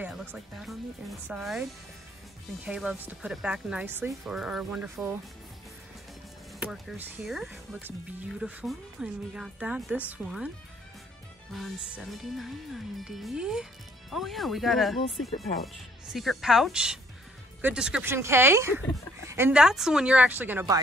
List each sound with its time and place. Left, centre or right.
0.0 s speech: centre
6.6 s speech: centre
11.5 s speech: centre